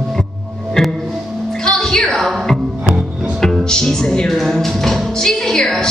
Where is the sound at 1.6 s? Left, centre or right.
Centre.